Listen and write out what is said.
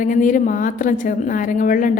നാരങ്ങനീര് മാത്രം ചേർത്ത് നാരങ്ങ വെള്ളം.